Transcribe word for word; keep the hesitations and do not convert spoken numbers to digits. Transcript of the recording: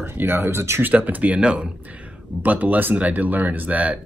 You know, it was a true step into the unknown. But the lesson that I did learn is that